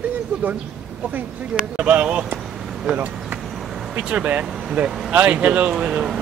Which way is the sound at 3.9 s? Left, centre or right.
Right.